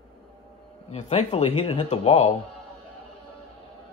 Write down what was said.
Yeah, thankfully, he didn't hit the wall.